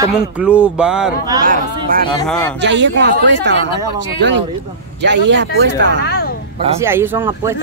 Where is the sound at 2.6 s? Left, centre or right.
Right.